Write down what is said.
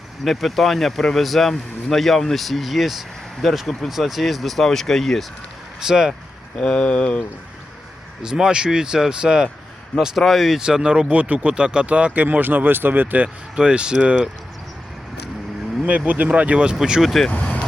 Не питання, привеземо, в наявності є, держкомпенсація є, доставочка є. Все змащується, все настраюється на роботу кота-катаки можна виставити. Тобто ми будемо раді вас почути.